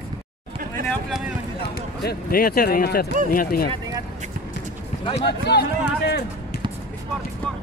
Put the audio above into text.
Ingat sir, ingat sir. Ingat, ingat. Salamat, sir.